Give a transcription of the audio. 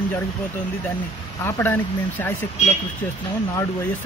జరిగిపోతుంది, దాన్ని ఆపడానికి మేము శాయశక్తిలో కృషి చేస్తున్నాము. నాడు వైఎస్.